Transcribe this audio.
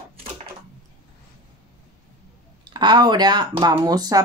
Ahora vamos a